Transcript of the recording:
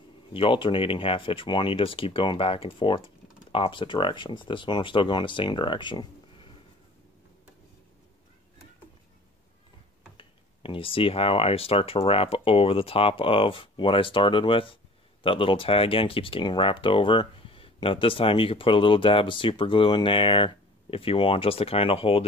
The alternating half hitch one, you just keep going back and forth opposite directions. This one, we're still going the same direction. And you see how I start to wrap over the top of what I started with? That little tag end keeps getting wrapped over. Now at this time you could put a little dab of super glue in there if you want, just to kind of hold